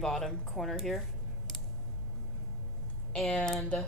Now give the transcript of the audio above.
Bottom corner here. And